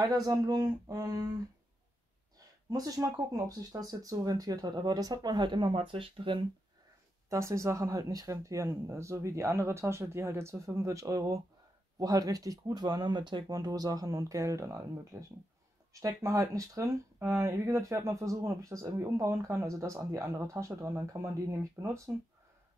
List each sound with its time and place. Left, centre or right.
0.0 s speech: right
2.7 s speech: right
7.2 s speech: right
13.5 s speech: right